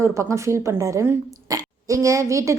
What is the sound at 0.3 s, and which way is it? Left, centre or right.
A woman's voice, right.